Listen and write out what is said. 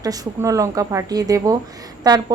একটা শুকনো লঙ্কা ফাটিয়ে দেব। তারপর।